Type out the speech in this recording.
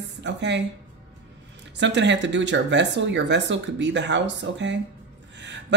Okay. Something has to do with your vessel. Your vessel could be the house, okay? But